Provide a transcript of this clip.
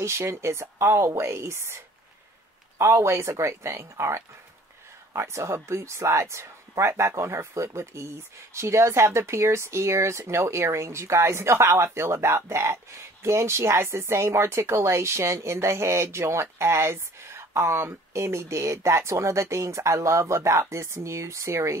Is always, always a great thing. All right. All right, so her boot slides right back on her foot with ease. She does have the pierced ears, no earrings. You guys know how I feel about that. Again, she has the same articulation in the head joint as Emmy did. That's one of the things I love about this new series.